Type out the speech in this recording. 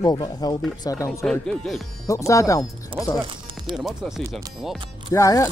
Well, not hell, the upside down, sorry. Dude. Upside down. Dude, I'm up to that season. I'm up. Yeah.